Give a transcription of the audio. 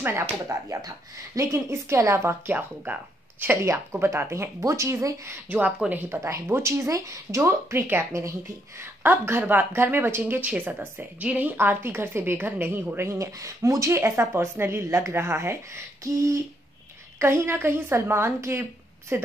मैंने आपको बता दिया था, लेकिन इसके अलावा क्या होगा चलिए आपको बताते हैं वो चीजें जो आपको नहीं पता है, वो चीजें जो प्रीकैप में नहीं थी। अब घर में बचेंगे 6 सदस्य। जी नहीं, आरती घर से बेघर नहीं हो रही है। मुझे ऐसा पर्सनली लग रहा है कि कहीं ना कहीं सलमान के।